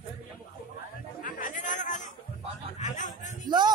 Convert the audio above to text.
Lo.